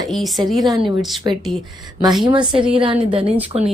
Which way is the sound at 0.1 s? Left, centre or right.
Centre.